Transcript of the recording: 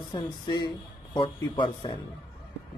से 40%।